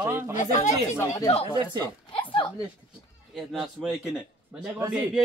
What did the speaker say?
نظر چی؟ نظر چی؟ ولش کن. یه نسمه کنه. من نگم بیا.